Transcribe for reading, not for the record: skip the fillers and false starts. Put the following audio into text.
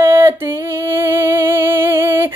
ti.